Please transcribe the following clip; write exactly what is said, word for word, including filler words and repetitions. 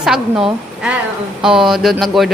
Sa Agno. Ah, oo. Oh, doon nag-order.